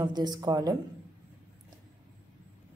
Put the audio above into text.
Of this column.